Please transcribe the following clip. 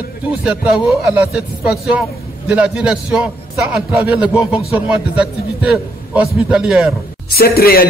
Tous ces travaux à la satisfaction de la direction sans entraver le bon fonctionnement des activités hospitalières. Cette réalisation.